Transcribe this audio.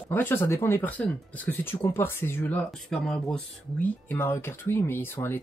En fait, tu vois, ça dépend des personnes. Parce que si tu compares ces jeux-là, Super Mario Bros. Wii et Mario Kart Wii, mais ils sont allés.